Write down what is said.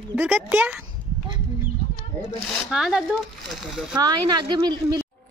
दुर्गत्या। हाँ दादू, हाँ, इन आगे मिल।